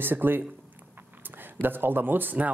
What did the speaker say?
Basically, that's all the modes. Now